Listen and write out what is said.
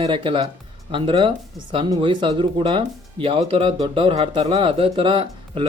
ಇರಕ್ಕಿಲ್ಲ. ಅಂದ್ರೆ ಸಣ್ಣ ವಯಸ್ಸಾದರೂ ಕೂಡ ಯಾವ ಥರ ದೊಡ್ಡವ್ರು ಹಾಡ್ತಾರಲ್ಲ, ಅದೇ ಥರ.